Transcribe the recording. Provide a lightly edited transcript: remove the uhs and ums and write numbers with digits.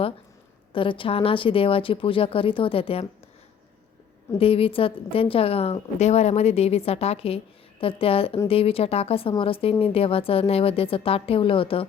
तर छान अशी देवाची पूजा करीत होत्या त्या. देवीचा त्यांच्या देव्हाऱ्यामध्ये देवीचा टाक आहे, तर त्या देवीच्या टाकासमोरच त्यांनी देवाचं नैवेद्याचं ताट ठेवलं होतं.